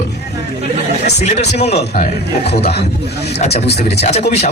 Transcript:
সিলেটের শ্রীমঙ্গল? হ্যাঁ। ও খোদা, আচ্ছা বুঝতে পেরেছি। আচ্ছা কবি সাহেব।